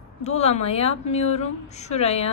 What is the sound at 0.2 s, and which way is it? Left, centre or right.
Speech, centre.